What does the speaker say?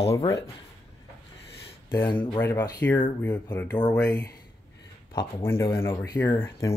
All over it. Then right about here, we would put a doorway, pop a window in over here. Then